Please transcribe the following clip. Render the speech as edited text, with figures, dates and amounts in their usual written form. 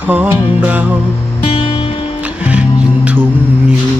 ของเรา ยังทุ่มอยู่